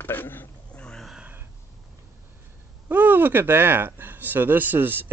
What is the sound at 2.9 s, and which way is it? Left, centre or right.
Speech, right.